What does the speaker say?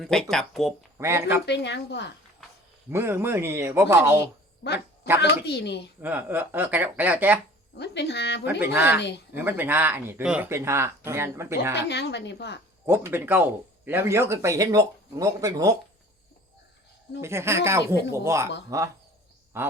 ไปจับกบ แม่นครับ มันเป็นหยังพ่อ มือนี่บ่พอเอา บ่ มันจับ เอาตีนี่ เออเออเออก็แล้วแต่ มันเป็นหา มันเป็นห้า นี่ เออมันเป็นห้าอันนี้ตัวนี้มันเป็นห้าแม่นมันเป็นห้า กบเป็นหยังบัดนี้พ่อ กบมันเป็นเก้าแล้วเลี้ยวขึ้นไปเห็นนก นกเป็นหก ไม่ใช่596บ่พ่อ ฮะ